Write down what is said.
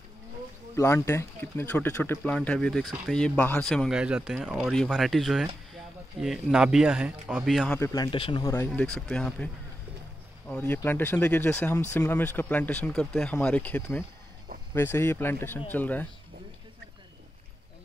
Plant है, कितने छोटे छोटे प्लांट है, अभी देख सकते हैं। ये बाहर से मंगाए जाते हैं और ये वैरायटी जो है ये नाबिया है। अभी यहाँ पे प्लांटेशन हो रहा है, देख सकते हैं यहाँ पे। और ये प्लांटेशन देखिए, जैसे हम शिमला मिर्च का प्लांटेशन करते हैं हमारे खेत में, वैसे ही ये प्लांटेशन चल रहा है।